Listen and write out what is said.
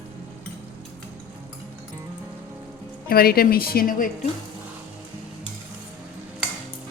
এবার এটা মিশিয়ে নেব একটু।